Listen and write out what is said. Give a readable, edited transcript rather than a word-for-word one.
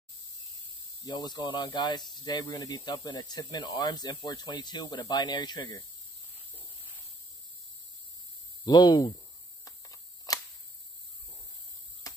Yo, what's going on, guys? Today we're going to be thumping a Tippmann Arms M422 with a binary trigger. Load.